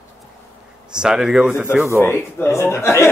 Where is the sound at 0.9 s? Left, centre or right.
Centre.